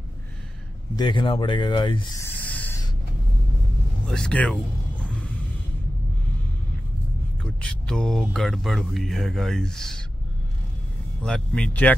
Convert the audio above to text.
देखना पड़ेगा गाइस। इसके कुछ तो गड़बड़ हुई है guys, let me check.